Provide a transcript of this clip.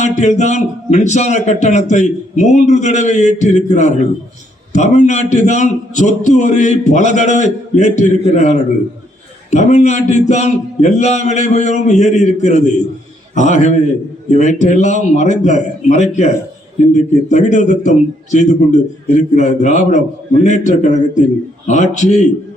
தமிழ்நாட்டில்தான் மின்சார கட்டணத்தை 3 தடவை ஏற்றிருக்கிறார்கள். தமிழ்நாட்டில் தான் சொத்து வரியை பல தடவை ஏற்றிருக்கிறார்கள். தமிழ்நாட்டில் தான் எல்லா விலை உயர்வும் ஏறி இருக்கிறது. ஆகவே இவற்றையெல்லாம் மறைக்க இன்றைக்கு தகிடதத்தம் செய்து கொண்டு இருக்கிற திராவிட முன்னேற்ற கழகத்தின் ஆட்சியை.